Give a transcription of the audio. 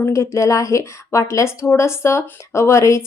घेतलेला आहे. वाटल्यास थोडंसं वरईचं.